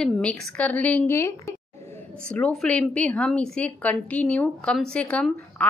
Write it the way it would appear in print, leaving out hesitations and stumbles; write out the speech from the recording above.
Mix कर लेंगे। Slow flame पे हम इसे कंटिन्यू कम से कम